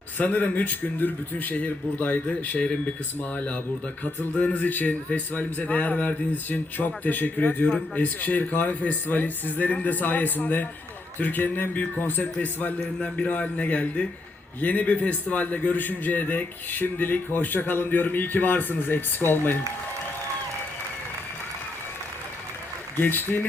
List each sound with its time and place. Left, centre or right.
0.2 s a man's voice: left
23.0 s a man's voice: left